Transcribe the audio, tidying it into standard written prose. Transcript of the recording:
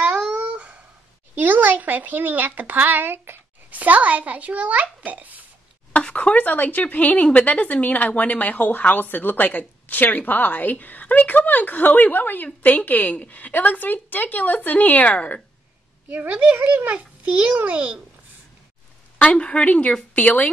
You liked my painting at the park, so I thought you would like this. Of course I liked your painting, but that doesn't mean I wanted my whole house to look like a cherry pie. I mean, come on, Chloe, what were you thinking? It looks ridiculous in here. You're really hurting my feelings. I'm hurting your feelings?